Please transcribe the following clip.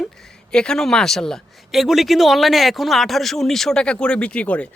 এখানেও মাশাআল্লাহ, এগুলি কিন্তু অনলাইনে এখনও 1800-1900 টাকা করে বিক্রি করে।